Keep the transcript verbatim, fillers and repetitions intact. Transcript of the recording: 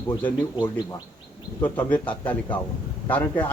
ભોજનની ઓરડીમાં, તો તમે તાત્કાલિક આવો, કારણ કે.